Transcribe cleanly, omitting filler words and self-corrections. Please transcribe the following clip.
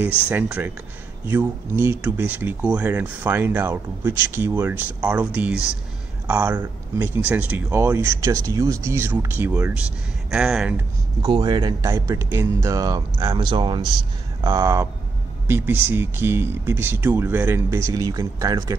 Centric, you need to basically go ahead and find out which keywords out of these are making sense to you, or you should just use these root keywords and go ahead and type it in the Amazon's PPC tool, wherein basically you can kind of get